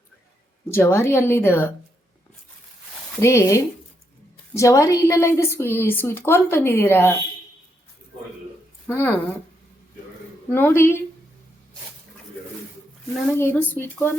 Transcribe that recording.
ಜವಾರಿ ಅಲ್ಲಿದ ರೀ, ಜವಾರಿ ಇಲ್ಲಲ್ಲ ಇದು. Sweet corn ತಂದಿದ್ದೀರಾ? ಹಾಂ, ನೋಡಿ, ನನಗೇನು ಸ್ವೀಟ್ ಕಾರ್ನ್.